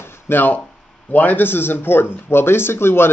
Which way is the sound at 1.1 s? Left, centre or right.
Left.